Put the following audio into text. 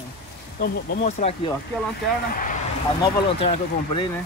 Então vou mostrar aqui, ó. Aqui a lanterna, a nova lanterna que eu comprei, né?